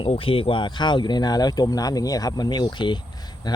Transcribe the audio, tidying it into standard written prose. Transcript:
โอเคกว่าข้าวอยู่ในนาแล้วจมน้ำอย่างนี้ครับมันไม่โอเคนะ